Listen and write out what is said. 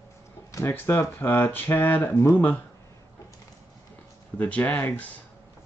Next up, Chad Muma for the Jags.